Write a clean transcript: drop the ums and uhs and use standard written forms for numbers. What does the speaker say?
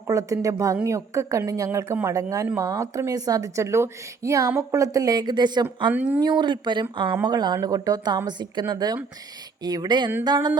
ആമക്കുളത്തിന്റെ ഭംഗിയൊക്കെ കണ്ട് ഞങ്ങൾക്ക് മടങ്ങാൻ മാത്രമേ സാധിച്ചുള്ളൂ. ഈ ആമക്കുളത്തിൽ ഏകദേശം 500-ൽ പരം ആമകളാണ് കേട്ടോ താമസിക്കുന്നത്. ഇവിടെ എന്താണെന്ന്.